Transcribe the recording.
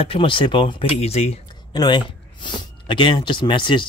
Pretty much simple, pretty easy. Anyway, again, just message.